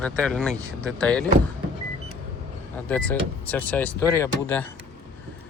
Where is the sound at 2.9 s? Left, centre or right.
Centre.